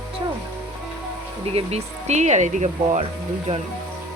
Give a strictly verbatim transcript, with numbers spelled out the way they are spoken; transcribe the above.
এদিকে বৃষ্টি আর এদিকে বর, দুজন।